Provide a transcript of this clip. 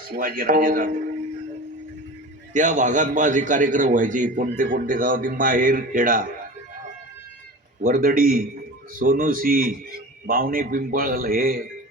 शिवाजीराजे जाधव. त्या भागात माझे कार्यक्रम व्हायचे. कोणते कोणते गाव ते माहेर खेडा, वर्दडी, सोनोशी, बावणे पिंपळ हे.